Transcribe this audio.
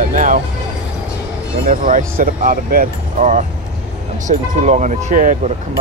Now, whenever I sit up out of bed or I'm sitting too long on a chair, I'm going to come